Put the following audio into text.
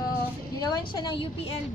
Ginawan siya ng UPLB.